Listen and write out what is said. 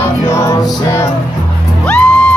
Yourself.